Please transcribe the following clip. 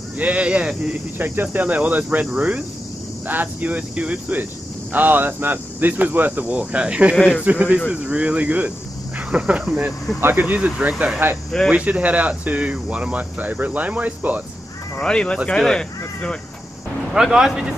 Yeah. If you check just down there, all those red roofs, that's USQ Ipswich. Oh, that's mad. This was worth the walk, hey? Yeah, this was really good. Man, I could use a drink though. Hey, we should head out to one of my favourite laneway spots. Alrighty, let's go there. Let's do it. Alright guys, we just